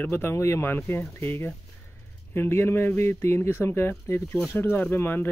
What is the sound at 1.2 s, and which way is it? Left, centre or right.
Speech, left.